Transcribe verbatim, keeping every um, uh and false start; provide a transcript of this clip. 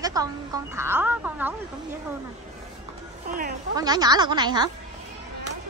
Cái con con thỏ, con gấu thì cũng dễ thương nè. Con nào có? Con nhỏ nhỏ là con này hả?